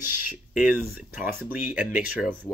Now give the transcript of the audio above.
Which is possibly a mixture of